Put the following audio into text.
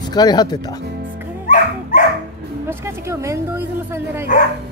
疲れ果てた。疲れ果てた。もしかして今日面倒出雲さん狙いです。